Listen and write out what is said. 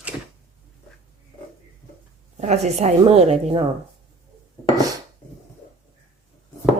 แล้วก็สิใส่มือเลยพี่น้อง